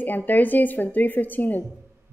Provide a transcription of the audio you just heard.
And Thursdays from 3:15 to